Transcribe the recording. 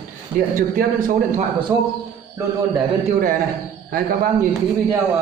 Điện trực tiếp đến số điện thoại của shop luôn luôn để bên tiêu đề này. Đấy, các bác nhìn kỹ video.